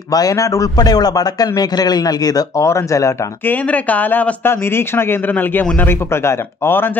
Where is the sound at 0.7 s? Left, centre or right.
Left.